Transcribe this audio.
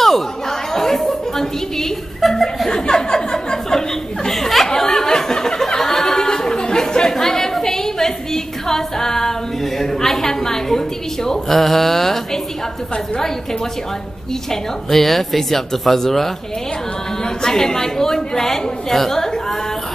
I always on TV. Sorry. I am famous because I have my own TV show. Facing Up to Fazura. You can watch it on E Channel. Yeah, Facing Up to Fazura. Okay. I have my own brand level.